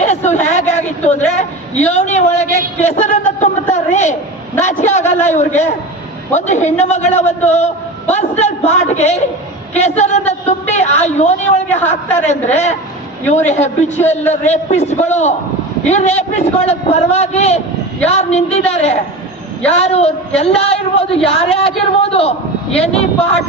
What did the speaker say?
Case ಹೇಗಾಗಿತ್ತು ಅಂದ್ರೆ, ಯೋನಿ ಒಳಗೆ ಕೆಸರನ್ನ ತುಂಬುತ್ತಾರ್ರಿ. ನಾಚಿಕೆ ಆಗಲ್ಲ ಇವ್ರಿಗೆ? ಒಂದು ಹೆಣ್ಣು ಮಗಳ ಒಂದು ಪರ್ಸನಲ್ ಪಾರ್ಟ್ಗೆ ಕೆಸರನ್ನ ತುಂಬಿ ಆ ಯೋನಿ ಒಳಗೆ ಹಾಕ್ತಾರೆ ಅಂದ್ರೆ ಇವರು ಹೆಬಿಚುವಲ್ ರೇಪಿಸ್ಟ್ಗಳು. ಈ ರೇಪಿಸ್ಟ್ಗಳ ಪರವಾಗಿ ಯಾರು ನಿಂತಿದ್ದಾರೆ? ಯಾರು ಎಲ್ಲ ಇರ್ಬೋದು, ಯಾರೇ ಆಗಿರ್ಬೋದು, ಎನಿ ಪಾರ್ಟ್.